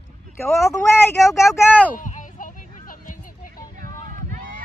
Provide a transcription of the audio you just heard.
Go all the way. Go, go, go. I was hoping for something to pick on.